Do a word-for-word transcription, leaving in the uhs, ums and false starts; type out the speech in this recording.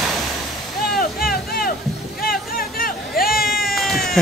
Go, go, go! Go, go, go! Yeah!